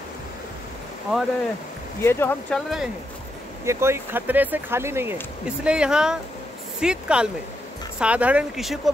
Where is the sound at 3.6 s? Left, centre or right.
Centre.